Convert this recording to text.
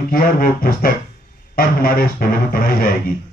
किया और वो पुस्तक अब हमारे स्कूलों में पढ़ाई जाएगी।